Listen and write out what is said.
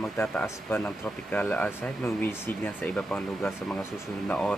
Magtataas pa ng tropical cyclone wind signal sa iba pang lugar sa mga susunod na oras.